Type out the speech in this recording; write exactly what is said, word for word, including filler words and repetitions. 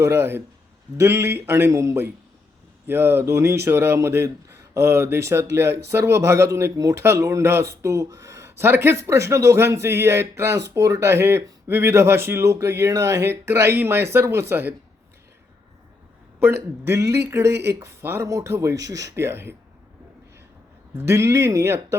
शहरं आहेत, दिल्ली आणि मुंबई. या दोन्ही शहरामध्ये देशातल्या सर्व भागातून एक मोठा लोंढा असतो. सारखेच प्रश्न दोघांचेही आहेत. ट्रान्सपोर्ट आहे, विविध भाषी लोक येणं आहे, क्राईम आहे, सर्वच आहेत. पण दिल्लीकडे एक फार मोठं वैशिष्ट्य आहे. दिल्लीनी आत्ता.